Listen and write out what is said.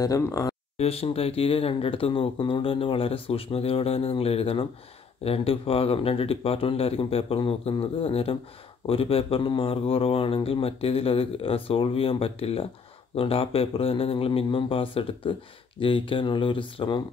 അന്നേരം valuation criteria രണ്ടിടത്തും നോക്കുന്നതുകൊണ്ട് തന്നെ വളരെ സൂക്ഷ്മതയോടെ തന്നെ നിങ്ങൾ എഴുതണം. രണ്ട് വിഭാഗം, രണ്ട് ഡിപ്പാർട്ട്മെൻറ്റിലായിരിക്കും പേപ്പർ നോക്കുന്നത്. അന്നേരം ഒരു പേപ്പറിന് മാർക്ക് കുറവാണെങ്കിൽ മറ്റേതിൽ അത് സോൾവ് ചെയ്യാൻ പറ്റില്ല. അതുകൊണ്ട് ആ പേപ്പർ തന്നെ നിങ്ങൾ മിനിമം പാസ് എടുത്ത് ജയിക്കാനുള്ള ഒരു ശ്രമം.